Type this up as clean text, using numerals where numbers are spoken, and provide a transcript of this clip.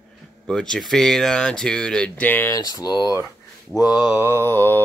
Put your feet onto the dance floor. Whoa.